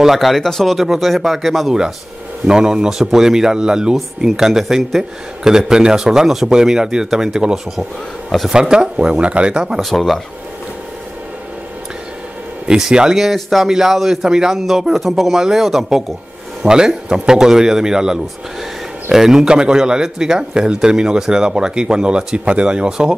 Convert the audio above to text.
La careta solo te protege para quemaduras. No, no, no se puede mirar la luz incandescente que desprendes al soldar, no se puede mirar directamente con los ojos. Hace falta, pues, una careta para soldar. Y si alguien está a mi lado y está mirando, pero está un poco más lejos, tampoco, ¿vale? Tampoco debería de mirar la luz. Nunca me cogió la eléctrica, que es el término que se le da por aquí cuando la chispa te daña los ojos.